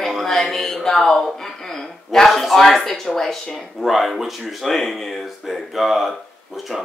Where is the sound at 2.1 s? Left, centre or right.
Centre.